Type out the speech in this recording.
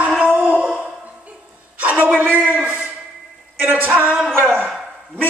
I know we live in a time where